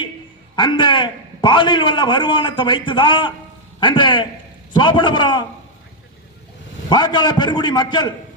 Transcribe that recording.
அந்த பாலில் உள்ள வருமானத்தை வைத்துதான் அந்த சோபனபுரம் வாக்காள பெருங்குடி மக்கள்.